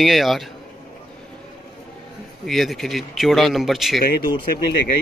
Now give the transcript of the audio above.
है यार। ये देखिए जी, जोड़ा नंबर 6। कहीं दूर से भी नहीं लेके।